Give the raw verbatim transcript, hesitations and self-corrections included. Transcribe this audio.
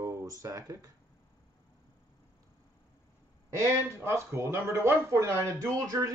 Sakic. And that's cool. Number to one forty-nine, a dual jersey.